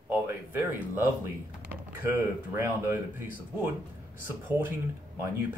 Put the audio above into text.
Of a very lovely curved round over piece of wood supporting my new